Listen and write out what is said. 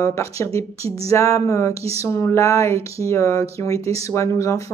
Partir des petites âmes qui sont là et qui ont été soit nos enfants.